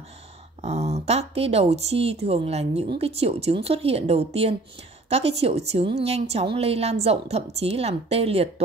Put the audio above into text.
Các cái đầu chi thường là những cái triệu chứng xuất hiện đầu tiên. Các cái triệu chứng nhanh chóng lây lan rộng, thậm chí làm tê liệt.